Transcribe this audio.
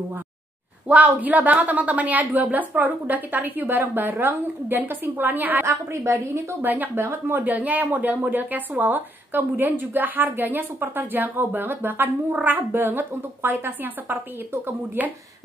Wow, gila banget teman-teman ya, 12 produk udah kita review bareng-bareng. Dan kesimpulannya aku pribadi ini tuh banyak banget modelnya yang model-model casual. Kemudian juga harganya super terjangkau banget, bahkan murah banget untuk kualitas yang seperti itu. Kemudian